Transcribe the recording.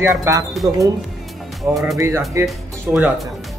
यार back to the home, और अभी जाके सो जाते हैं।